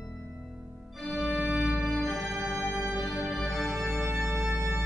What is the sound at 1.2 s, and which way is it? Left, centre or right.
Organ, right.